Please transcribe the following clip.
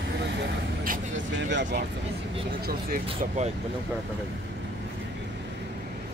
BMW է բարձրանում, 04 2-ը պայք, պլյոնկա տղեկ։